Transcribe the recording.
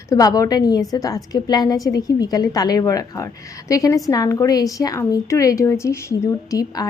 তো বাবা ওটা নিয়ে এসে, তো আজকে প্ল্যান আছে দেখি বিকালে তালের বড়া খাওয়ার। তো এখানে স্নান করে এসে আমি একটু রেডি হয়েছি, সিঁদুর টিপ আর।